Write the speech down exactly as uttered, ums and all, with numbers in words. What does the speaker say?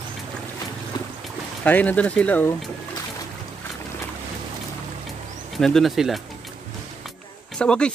Ay, nandun na sila oh. Nandun na sila. Sa wag.